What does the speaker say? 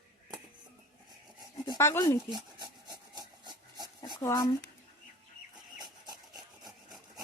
পাগল নাকি? দেখো আম।